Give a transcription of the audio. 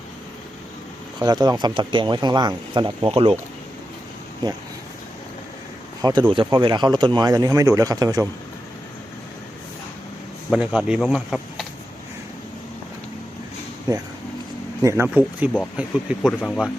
เขาจะต้องทำตะแกรงไว้ข้างล่างสำหรับหัวกะโหลก เนี่ย เขาจะดูดเฉพาะเวลาเขารดต้นไม้ตอนนี้เขาไม่ดูดแล้วครับท่านผู้ชม บรรยากาศดีมากๆครับ เนี่ยน้ำพุที่บอกให้พูดให้ฟังว่า